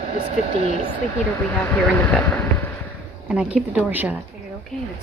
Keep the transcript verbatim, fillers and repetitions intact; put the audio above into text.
It's fifty-eight. It's the heater we have here in the bedroom. And I keep the door shut. I figured, okay, that's